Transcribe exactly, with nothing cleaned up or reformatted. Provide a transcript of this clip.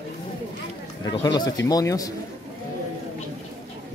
Recoger los testimonios.